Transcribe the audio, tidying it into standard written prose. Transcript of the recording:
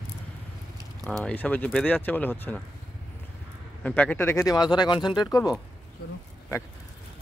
এইসবে যে বেঁধে যাচ্ছে বলে হচ্ছে না। আমি প্যাকেটটা রেখে দিয়ে মাছ ধরায় কনসেন্ট্রেট করবো।